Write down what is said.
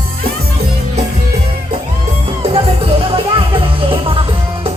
จะเป็นเก๋ก็ได้จะเป็นเก๋บอก